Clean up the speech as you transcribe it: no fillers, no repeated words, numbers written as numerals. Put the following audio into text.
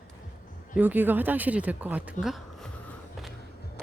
여기가 화장실이 될 것 같은가?